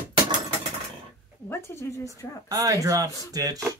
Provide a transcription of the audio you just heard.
What did you just drop? I dropped Stitch.